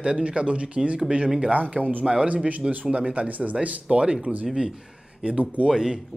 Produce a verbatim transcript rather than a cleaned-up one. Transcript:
Até do indicador de quinze, que o Benjamin Graham, que é um dos maiores investidores fundamentalistas da história, inclusive educou aí.